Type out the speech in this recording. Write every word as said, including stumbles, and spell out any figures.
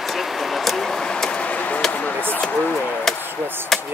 Si tu veux, euh, soit si tu viens.